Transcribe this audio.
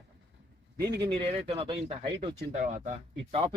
దీనికి మీరు ఏదైతే ఉన్నదో ఇంత హైట్ వచ్చిన తర్వాత ఈ టాప్.